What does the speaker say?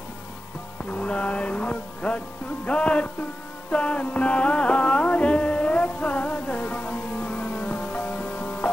नैन घट घट तनाए।